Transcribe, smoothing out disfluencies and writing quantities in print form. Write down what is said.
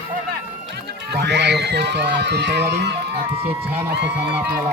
बांबोरा versus Pimpalwadi. अतिशय छान असा सामना आपल्याला.